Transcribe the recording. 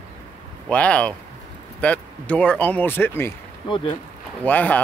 Wow, that door almost hit me. No, it didn't. Wow.